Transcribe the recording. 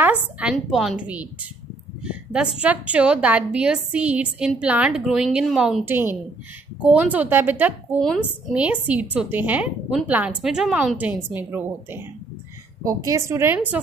And pondweed. The structure that bears seeds in plant growing in mountain. Cones होता है बेटा, cones में seeds होते हैं उन प्लांट्स में जो माउंटेन्स में ग्रो होते हैं। Okay students, so.